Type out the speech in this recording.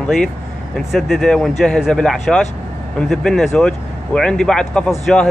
نظيف، نسدده ونجهزه بالاعشاش ونذب لنا زوج. وعندي بعد قفص جاهز.